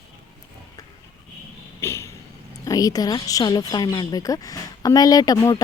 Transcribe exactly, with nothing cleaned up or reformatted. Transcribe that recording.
ಈ ಥರ shallow fry ಮಾಡಬೇಕು. ಆಮೇಲೆ ಟೊಮೊಟೊ.